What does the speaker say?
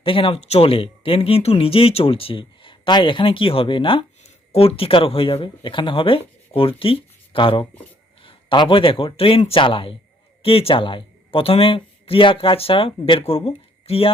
দেখে নাও চলে, ট্রেন কিন্তু নিজেই চলছে, তাই এখানে কি হবে না কর্তৃকারক হয়ে যাবে, এখানে হবে কর্তৃকারক। তারপরে দেখো ট্রেন চালায়, কে চালায়? প্রথমে ক্রিয়া কাজটা বের করব। ক্রিয়া।